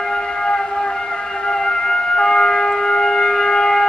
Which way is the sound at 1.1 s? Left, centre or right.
Left.